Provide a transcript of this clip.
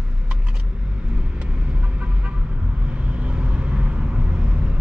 (no speech)